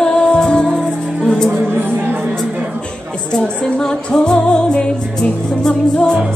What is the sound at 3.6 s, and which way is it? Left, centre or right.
Music, centre.